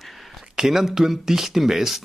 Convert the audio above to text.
Kennen tun dich die meisten.